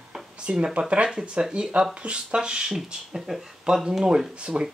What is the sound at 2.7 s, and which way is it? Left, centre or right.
Speech, centre.